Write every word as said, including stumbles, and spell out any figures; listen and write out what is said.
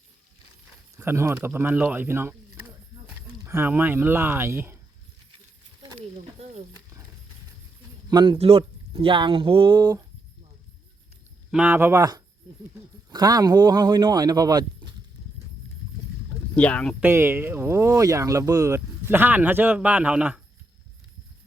คันฮอดก็ประมาณร้อยพี่น้อง หากไม้มันหลาย ก็มีลงเตอร์ มันหลุดยางหู มาเพราะว่า ข้ามหูเฮาห้อยน้อยนะเพราะว่า ยางเตะโอ้ยางระเบิดล้านฮะเจ้าบ้านเฮานะ